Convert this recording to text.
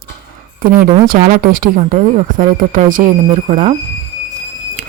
తినేయడమే. చాలా టేస్టీగా ఉంటుంది. ఒకసారి అయితే ట్రై చేయండి మీరు కూడా.